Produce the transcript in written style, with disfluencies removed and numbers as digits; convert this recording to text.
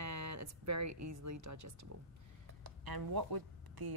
And it's very easily digestible. And what would the